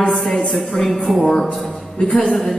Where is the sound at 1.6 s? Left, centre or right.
Centre.